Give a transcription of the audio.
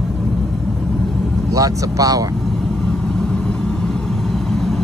Lots of power.